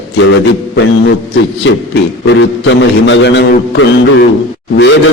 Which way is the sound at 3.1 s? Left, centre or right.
Left.